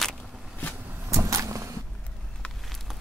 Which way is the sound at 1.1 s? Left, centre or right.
Right.